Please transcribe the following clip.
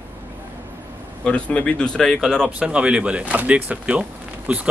और उसमें भी दूसरा ये colour option available है, आप देख सकते हो। उसका।